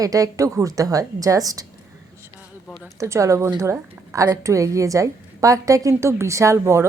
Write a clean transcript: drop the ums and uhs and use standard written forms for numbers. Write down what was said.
এটা একটু ঘুরতে হয় জাস্ট। তো চলো বন্ধুরা, আর একটু এগিয়ে যাই। পার্কটা কিন্তু বিশাল বড়।